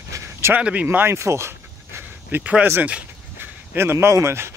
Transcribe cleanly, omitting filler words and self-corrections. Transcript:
Trying to be mindful, be present in the moment.